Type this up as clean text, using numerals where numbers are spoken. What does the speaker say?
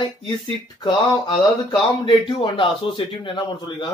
Is it அதாவது commutative and associative என்ன பண்ண சொல்லிருக்காங்க.